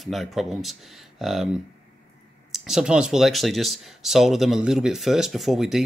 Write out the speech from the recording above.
No problems. Sometimes we'll actually just solder them a little bit first before we